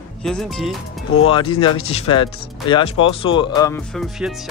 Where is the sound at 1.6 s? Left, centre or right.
Centre.